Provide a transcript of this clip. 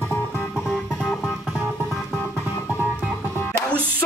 That was